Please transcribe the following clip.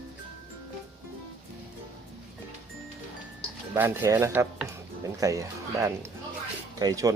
บ้านแท้นะครับ เป็นไก่บ้าน ไก่ชน